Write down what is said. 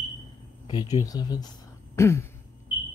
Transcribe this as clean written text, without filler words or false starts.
Okay, June 7th.